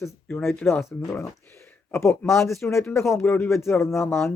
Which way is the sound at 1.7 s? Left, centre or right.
Left.